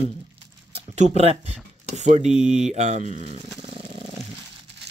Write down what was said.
To prep for the